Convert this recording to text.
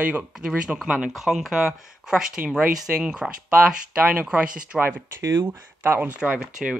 You got the original Command and Conquer, Crash Team Racing, Crash Bash, Dino Crisis Driver 2. That one's Driver 2.